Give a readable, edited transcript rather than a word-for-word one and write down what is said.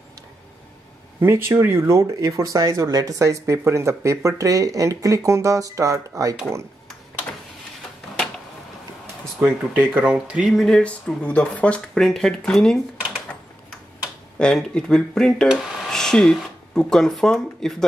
Make sure you load A4 size or letter size paper in the paper tray and click on the start icon. It's going to take around 3 minutes to do the first printhead cleaning, and it will print a sheet to confirm if the